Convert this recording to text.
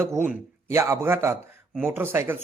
होऊन या अपघातात मोटरसायकल.